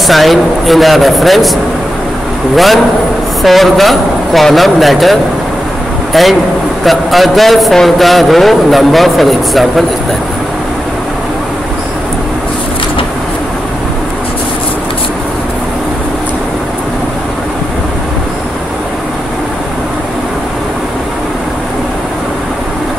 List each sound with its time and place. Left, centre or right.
0.0 s a man's voice: centre
6.8 s a man's voice: centre